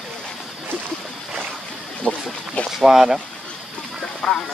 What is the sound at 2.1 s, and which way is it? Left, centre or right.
Boat, centre.